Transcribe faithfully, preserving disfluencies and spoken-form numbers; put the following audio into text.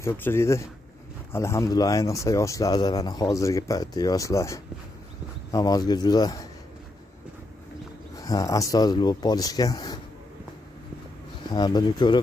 Ko'pchilikni alhamdulillah, ayniqsa yoshlarda, mana hozirgi paytda yoshlar namozga juda astoydil bo'lib qolishgan. Buni ko'rib.